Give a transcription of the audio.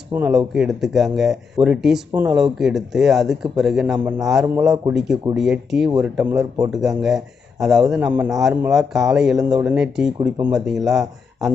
Spoon அளவுக்கு எடுத்துக்காங்க. ஒரு teaspoon அளவுக்கு எடுத்து அதுக்கு பிறகு நம்ம நார்மலாக குடிக்கக்கூடிய டீ ஒரு டம்ளர் போட்டுக்காங்க. அதாவது நம்ம நார்மலாக காலை எழுந்த உடனே டீ குடிப்போம் பார்த்தீங்களா?